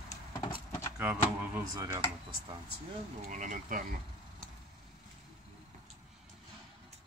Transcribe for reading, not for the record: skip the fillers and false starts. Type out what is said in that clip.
Кабела в зарядната станция, много елементарно.